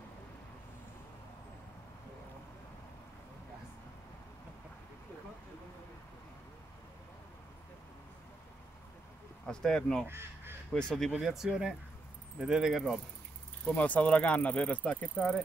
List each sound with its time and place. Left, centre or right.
9.5 s speech: centre
10.0 s speech: right
10.7 s speech: centre
11.1 s speech: centre
13.7 s speech: centre